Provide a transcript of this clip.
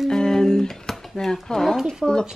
They are called Lucky